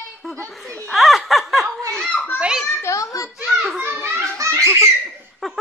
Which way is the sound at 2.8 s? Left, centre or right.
Left.